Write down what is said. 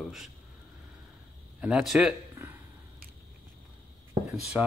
And that's it. Inside.